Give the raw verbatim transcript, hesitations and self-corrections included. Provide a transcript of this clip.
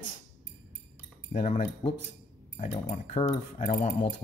Then I'm gonna, whoops, I don't want to curve. I don't want multiple.